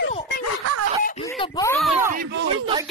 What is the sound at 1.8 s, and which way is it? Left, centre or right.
Speech, centre.